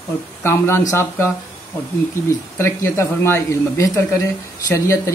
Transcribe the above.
और कामरान साहब का, और उनकी भी तरक्की अता फरमाए, इल्म बेहतर करे, शरीयत।